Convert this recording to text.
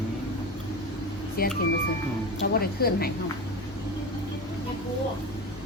เสียถิ่มซื่อๆ เขาบ่ได้คืนให้เฮา